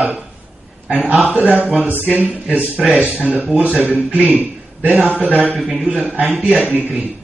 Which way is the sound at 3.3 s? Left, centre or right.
Centre.